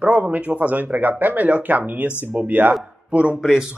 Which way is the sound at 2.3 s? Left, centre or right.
Right.